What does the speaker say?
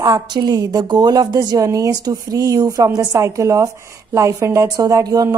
Actually, the goal of this journey is to free you from the cycle of life and death so that you are